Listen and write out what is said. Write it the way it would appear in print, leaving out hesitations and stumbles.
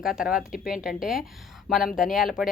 ఇంకా తర్వాత టిప్ ఏంటంటే మనం ధనియాల పొడి.